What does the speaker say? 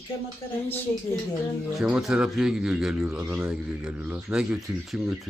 Kemoterapiye gidiyor geliyor. Kemoterapiye gidiyor geliyor, Adana'ya gidiyor geliyorlar. Ne götürüyor, kim götürüyor?